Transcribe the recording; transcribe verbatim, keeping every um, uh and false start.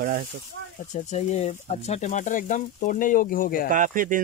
बड़ा है सब। अच्छा अच्छा, ये अच्छा टमाटर एकदम तोड़ने योग्य हो गया है। काफी दिन।